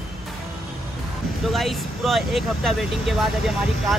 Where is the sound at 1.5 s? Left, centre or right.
Centre.